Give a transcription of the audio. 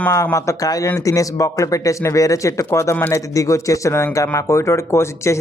మొత్తం కాయలను తినేసి బొక్కలు పెట్టేసిన వేరే చెట్టు కోద్దామని అయితే దిగి వచ్చేసాను. ఇంకా మా కోయిటోడికి కోసి ఇచ్చేసి.